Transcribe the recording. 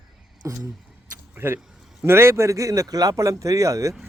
சரி, நிறைய பேருக்கு இந்த கிளாப்பழம் தெரியாது.